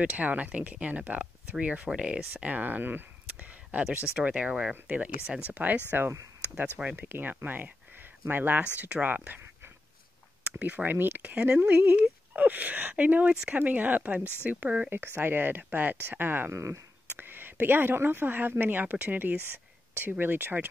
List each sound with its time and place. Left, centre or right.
0.0 s speech: right
5.9 s speech: right
8.8 s speech: right
10.4 s speech: right
11.3 s speech: right
11.8 s speech: right
14.9 s speech: right
16.5 s speech: right
17.2 s speech: right